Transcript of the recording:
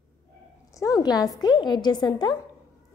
So గ్లాస్కి edges అంతా.